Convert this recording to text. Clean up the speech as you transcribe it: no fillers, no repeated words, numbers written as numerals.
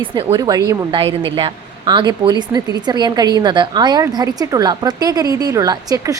ഒരു വഴിയും ഉണ്ടായിരുന്നില്ല. ആകെ പോലീസിന് തിരിച്ചറിയാൻ കഴിയുന്നത് അയാൾ ധരിച്ചിട്ടുള്ള പ്രത്യേക രീതിയിലുള്ള ചെക്ക്.